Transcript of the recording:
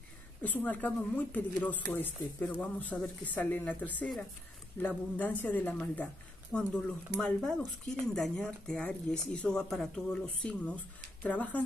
Es un arcano muy peligroso este, pero vamos a ver qué sale en la tercera. La abundancia de la maldad. Cuando los malvados quieren dañarte, Aries, y eso va para todos los signos, trabajan.